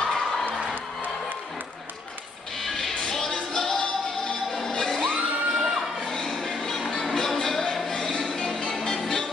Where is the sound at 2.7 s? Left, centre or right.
Centre; by 4.8 s left.